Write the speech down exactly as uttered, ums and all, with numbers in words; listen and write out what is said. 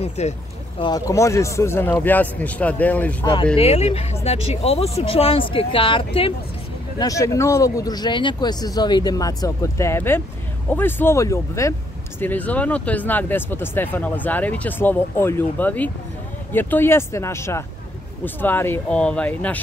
Te, ako može, Suzana, objasni šta deliš da A bi delim, znači ovo su članske karte našeg novog udruženja koje se zove Ide maca oko tebe. Ovo je slovo ljubve, stilizovano, to je znak despota Stefana Lazarevića, slovo o ljubavi, jer to jeste naša, u stvari, ovaj, naš